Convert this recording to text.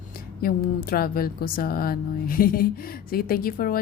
Yung travel ko sa ano eh. Sige, thank you for watching.